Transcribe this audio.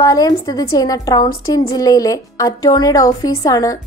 വലയം സ്ഥിതി ചെയ്യുന്ന ട്രൗൺസ്റ്റീൻ ജില്ലയിലെ അറ്റോർണിയുടെ ഓഫീസാണ്.